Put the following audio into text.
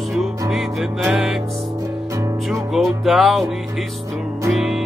You'll be the next to go down in history.